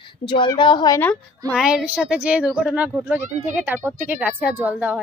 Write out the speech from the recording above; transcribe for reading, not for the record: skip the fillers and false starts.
জল দেওয়া হয় না। মায়ের সাথে যে দুর্ঘটনা ঘটলো যেদিন থেকে, তারপর থেকে গাছে আর জল দেওয়া হয়।